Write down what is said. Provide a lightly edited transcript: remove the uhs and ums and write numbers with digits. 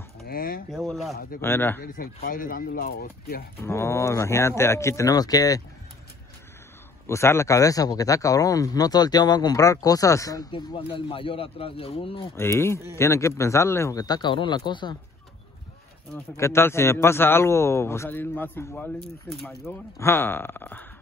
¿Eh? ¿Qué bola? Mira. Eres el padre dando la hostia. No, imagínate, aquí tenemos que usar la cabeza porque está cabrón. No todo el tiempo van a comprar cosas. Todo el tiempo anda el mayor atrás de uno. Sí, tienen que pensarle porque está cabrón la cosa. No sé ¿Qué tal si me pasa algo? Va a salir más iguales, dice el mayor. Ah.